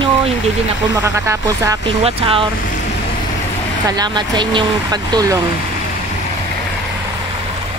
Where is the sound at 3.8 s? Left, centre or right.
Centre.